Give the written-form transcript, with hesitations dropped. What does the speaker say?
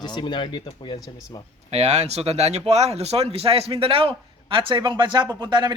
Seminar dito po yan siya mismo. Ayan, so tandaan nyo po ah, Luzon, Visayas, Mindanao. At sa ibang bansa, pupunta namin.